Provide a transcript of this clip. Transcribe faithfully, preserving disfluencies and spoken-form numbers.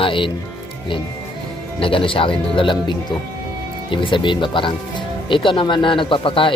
Yan. Nagano sa akin, naglalambing to. Ibig sabihin ba parang ikaw naman na nagpapakain.